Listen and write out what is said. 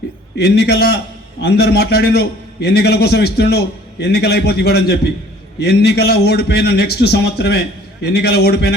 ఎన్నికల అందరు మాట్లాడినారు, ఎన్నికల కోసం ఇస్తుండు, ఎన్నికలు అయిపోతే ఇవ్వడని చెప్పి. ఎన్నికల ఓడిపోయిన నెక్స్ట్ సంవత్సరమే ఎన్నికల ఓడిపోయిన.